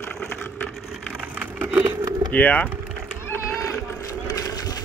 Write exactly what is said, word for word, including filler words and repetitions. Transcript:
Yeah.